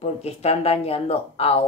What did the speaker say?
Porque están dañando a